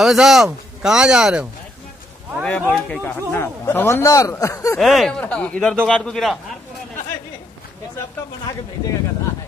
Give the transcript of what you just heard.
अबे साहब कहाँ जा रहे हो? अरे बोल के कहा ना समंदर। ए इधर दो गार्ड को गिरा। सबका बना के भेजेगा।